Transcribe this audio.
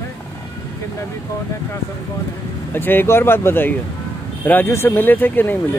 कि नबी कौन है, कासम कौन है। अच्छा, एक और बात बताइए, राजू से मिले थे कि नहीं मिले?